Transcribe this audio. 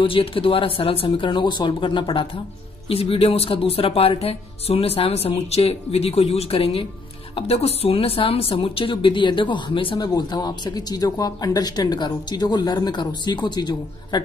योज्यत के द्वारा सरल समीकरणों को सॉल्व करना पड़ा था। इस वीडियो में उसका दूसरा पार्ट है, शून्य साम्य समुच्चय विधि को यूज करेंगे। अब देखो शून्य साम्य समुच्चय जो विधि है, देखो हमेशा मैं बोलता हूँ आपसे कि चीजों को आप अंडरस्टैंड करो, चीजों को लर्न करो, सीखो चीजों को।